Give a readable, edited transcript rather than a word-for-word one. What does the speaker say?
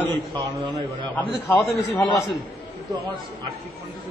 খাওয়ানো দাওয়ানো এবারে আপনি তো খাওয়াতে বেশি ভালোবাসেন। কিন্তু আমার আর্থিক কন্ডিশন।